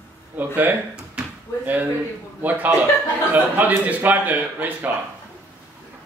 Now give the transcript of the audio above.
Okay. And what color? How do you describe the race car?